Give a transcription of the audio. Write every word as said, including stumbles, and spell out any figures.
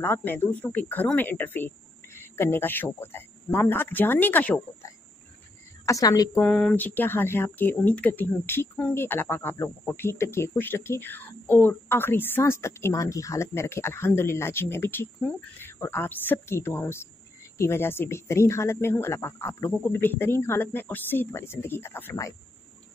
में, दूसरों के घरों में इंटरफेयर करने का शौक़ होता है, मामलात जानने का शौक़ होता है। अस्सलाम वालेकुम जी, क्या हाल है आपके? उम्मीद करती हूँ ठीक होंगे। अल्लाह पाक आप लोगों को ठीक रखे, खुश रखे और आखिरी सांस तक ईमान की हालत में रखे। अल्हम्दुलिल्लाह जी मैं भी ठीक हूँ और आप सबकी दुआओं की वजह से बेहतरीन हालत में हूँ। अल्लाह पाक आप लोगों को भी बेहतरीन हालत में और सेहत वाली ज़िंदगी अता फ़रमाए।